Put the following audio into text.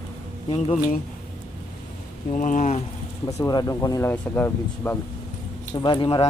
Yung dumi, yung mga basura doon ko nilagay sa garbage bag. So bali marami.